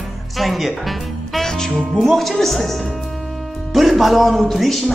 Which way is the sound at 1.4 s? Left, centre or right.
Centre.